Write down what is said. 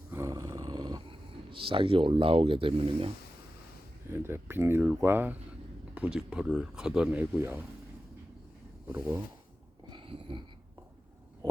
싹이 올라오게 되면은요, 이제 비닐과 부직포를 걷어내고요. 그리고.